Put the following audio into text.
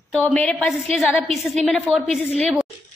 तो मेरे पास इसलिए ज़्यादा पीसेस नहीं, मैंने 4 पीसेस इसलिए।